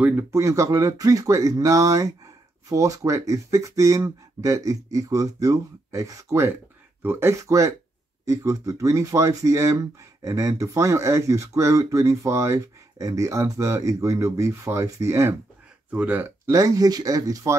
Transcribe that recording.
Going to put in your calculator, 3 squared is 9, 4 squared is 16, that is equals to x squared. So x squared equals to 25 cm, and then to find your x, you square root 25, and the answer is going to be 5 cm. So the length HF is 5.